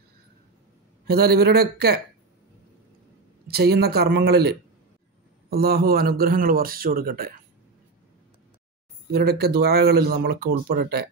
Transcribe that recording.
ഏതായാലും ഇവരുടെയൊക്കെ ചെയ്യുന്ന കർമ്മങ്ങളിൽ അള്ളാഹു അനുഗ്രഹങ്ങൾ വർഷിച്ചു കൊടുക്കട്ടെ. ഇവരുടെയൊക്കെ ദുആകളിൽ നമ്മളൊക്കെ ഉൾപ്പെടട്ടെ.